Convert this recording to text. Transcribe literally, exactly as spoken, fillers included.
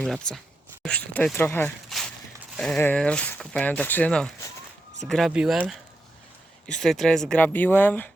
Timelapsa. Już tutaj trochę e, rozkopałem, znaczy no, zgrabiłem. Już tutaj trochę zgrabiłem.